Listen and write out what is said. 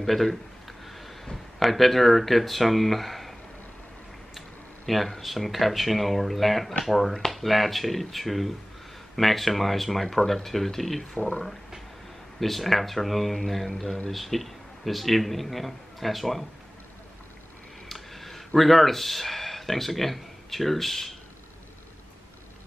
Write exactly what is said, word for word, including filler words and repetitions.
Better, I better get some, yeah, some cappuccino or lat or latte to maximize my productivity for this afternoon and uh, this e this evening, yeah, as well. Regardless, thanks again. Cheers.